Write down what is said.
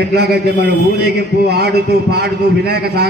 ఎట్లాగైతే మనం ఊరేగింపు ఆడుతూ పాడుతూ వినాయక.